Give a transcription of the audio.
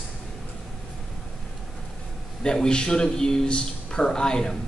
that we should have used per item.